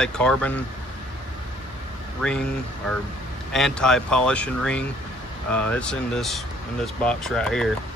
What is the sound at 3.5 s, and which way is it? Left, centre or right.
Speech, centre.